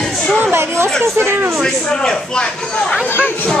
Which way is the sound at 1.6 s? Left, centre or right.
Centre.